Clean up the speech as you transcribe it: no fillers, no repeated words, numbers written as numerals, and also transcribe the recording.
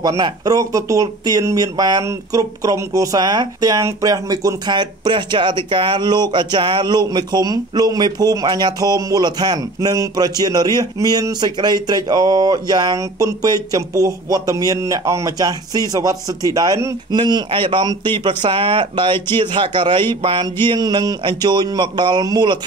វណ្ណៈ រកទទួលទានមានបានគ្រប់ក្រុមគ្រួសារ ទាំងព្រះមេគុណខេត្ត ព្រះចៅអធិការ លោកអាចារ្យ លោកមេឃុំ លោកមេភូមិ អាជ្ញាធរមូលដ្ឋាន និងប្រជានរាស្ត្រ មានសេចក្តីត្រេកអរយ៉ាងពន់ពេកចំពោះវត្តមានអ្នកអង្គម្ចាស់ស៊ីសវត្តសិទ្ធិដែន និងឯកឧត្តមទីប្រឹក្សា ដែលជាសហការីបានយាងនិងអញ្ជើញមកដល់មូលដ្ឋាន។